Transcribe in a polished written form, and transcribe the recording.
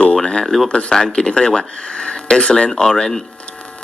นะฮะหรือว่าภาษาอังกฤษเนี่ยเขาเรียกว่า Excellent Orange.